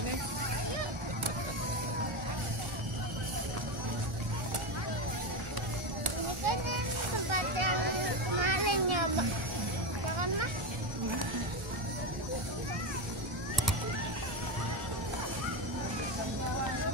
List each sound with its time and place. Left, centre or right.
6.0 s a sound: right
7.2 s vehicle: right
8.4 s children playing: right
10.1 s music: right